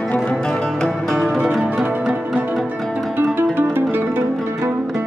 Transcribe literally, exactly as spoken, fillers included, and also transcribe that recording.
(no speech)